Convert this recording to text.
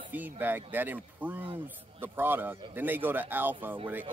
Feedback that improves the product. Then they go to alpha where they